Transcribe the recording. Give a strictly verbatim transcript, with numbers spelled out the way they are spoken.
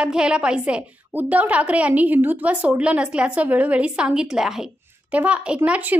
घ्यायला पाहिजे. उद्धव ठाकरे यांनी हिंदुत्व सोडलं नसल्याचं वेळोवेळी सांगितलं आहे. तेव्हा एकनाथ शिंदे.